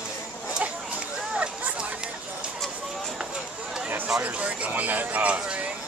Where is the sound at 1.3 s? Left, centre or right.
Right.